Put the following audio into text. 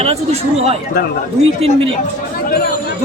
খেলা যদি শুরু হয় 2-3 মিনিট।